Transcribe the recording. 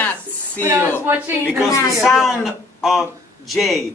When I was watching because the sound of J.